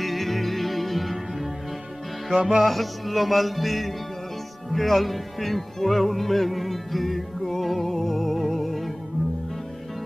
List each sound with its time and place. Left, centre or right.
0.0 s music: centre
2.3 s music: centre
2.6 s music: centre